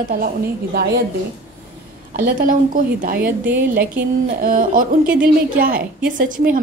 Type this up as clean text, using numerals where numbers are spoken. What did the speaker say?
ताला उन्हें हिदायत दे, अल्लाह ताला उनको हिदायत दे। लेकिन और उनके दिल में क्या है ये सच में।